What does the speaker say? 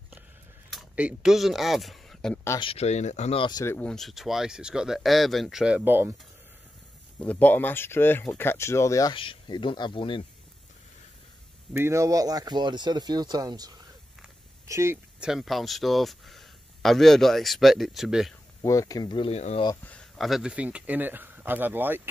It doesn't have an ashtray in it. I know I've said it once or twice. It's got the air vent tray at the bottom, but the bottom ashtray, what catches all the ash, it don't have one in. But you know what, like I've already said a few times, cheap £10 stove. I really don't expect it to be working brilliant or have everything in it as I'd like.